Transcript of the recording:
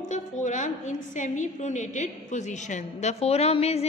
The forearm in semi-pronated position. The forearm is